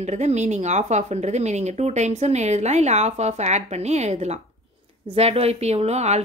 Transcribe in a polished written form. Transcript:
Meaning, of ஆஃப்ன்றது meaning. Two டைம்ஸுன்னு எழுதலாம், இல்லை of of add பண்ணி எழுதலாம். ZYP எவ்வளோ?